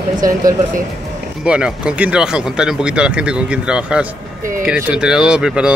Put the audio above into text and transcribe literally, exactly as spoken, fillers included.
Pensar en todo el partido. Bueno, ¿con quién trabajas? Contale un poquito a la gente con quién trabajás. Eh, ¿Quién es tu entrenador, preparador?